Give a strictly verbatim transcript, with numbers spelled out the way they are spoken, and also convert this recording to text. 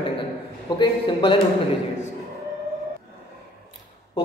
Angle. Okay, simple है, note कर लीजिए।